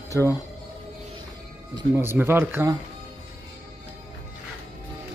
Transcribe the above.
To ma zmywarka.